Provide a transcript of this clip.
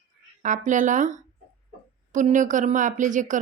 आपल्याला पुण्यकर्म, आपले जे कर्म.